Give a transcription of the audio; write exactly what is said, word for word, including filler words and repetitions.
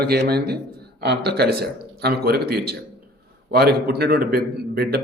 ఏమైంది? ఆమెతో కలిశాడు, ఆమె కోరిక తీర్చాడు. వారికి పుట్టినటువంటి బిడ్డ.